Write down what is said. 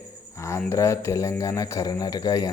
Andhra, Telangana, Karnataka.